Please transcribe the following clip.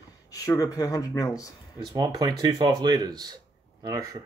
Sugar per 100 mils. It's 1.25 litres. I'm not sure.